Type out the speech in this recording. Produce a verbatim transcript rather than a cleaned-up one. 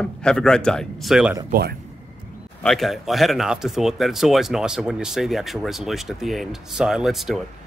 Have a great day. See you later. Bye. Okay, I had an afterthought that it's always nicer when you see the actual resolution at the end, so let's do it.